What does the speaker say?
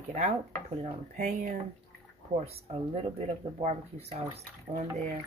Take it out, put it on the pan, pour a little bit of the barbecue sauce on there.